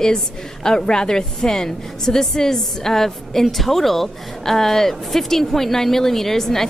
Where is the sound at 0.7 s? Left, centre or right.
Centre.